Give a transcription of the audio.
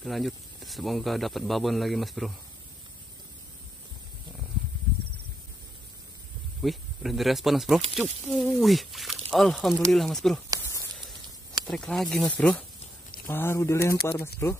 Lanjut, semoga dapat babon lagi Mas Bro. Wih, udah direspon Mas Bro. Cup. Wih, alhamdulillah Mas Bro. Strike lagi Mas Bro. Baru dilempar Mas Bro.